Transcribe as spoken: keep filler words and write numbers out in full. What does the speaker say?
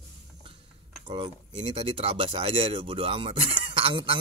Kalau ini tadi terabas aja, udah bodo amat. Anget-anget.